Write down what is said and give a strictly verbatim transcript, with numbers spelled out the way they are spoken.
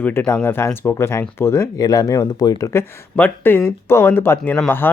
விட்டுட்டாங்க. ஃபேன்ஸ் போக்கில் ஃபேன்ஸ் போகுது, எல்லாமே வந்து போயிட்டுருக்கு. பட்டு இப்போ வந்து பார்த்தீங்கன்னா மகா.